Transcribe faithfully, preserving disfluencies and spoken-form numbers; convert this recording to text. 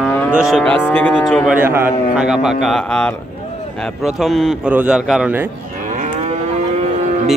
দর্শক, আজকে কিন্তু চৌবাড়িয়া হাট ফাঁকা ফাঁকা, আর প্রথম রোজার কারণে।